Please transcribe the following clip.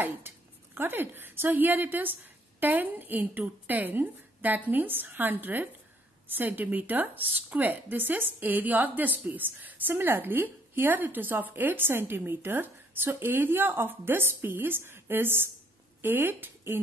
Got it? So here it is 10 into 10, that means 100 centimeter square. This is area of this piece. Similarly, here it is of 8 centimeter. So area of this piece is 8